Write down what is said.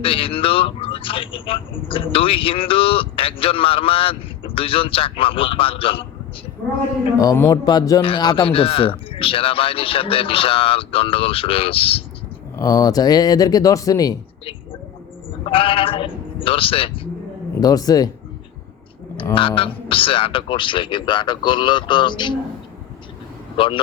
হিন্দু, দুই হিন্দু, একজন মারমা, দুইজন চাকমা, মোট পাঁচজন। ও, মোট পাঁচজন আকাম করছে। সেনাবাহিনীর সাথে বিশাল গন্ডগোল শুরু হয়ে গেছে। ও আচ্ছা, এদেরকে ধরছে নি? ধরছে। ধরছে। আটক করছে, কিন্তু আটক করলেও তো।